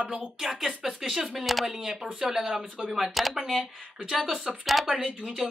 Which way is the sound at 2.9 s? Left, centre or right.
Centre.